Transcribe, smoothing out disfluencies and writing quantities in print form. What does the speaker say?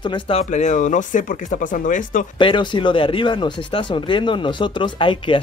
Esto no estaba planeado, no sé por qué está pasando esto, pero si lo de arriba nos está sonriendo, nosotros hay que